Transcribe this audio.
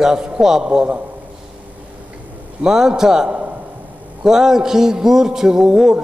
Ku habboona maanta go-aankii guurtidu wuu.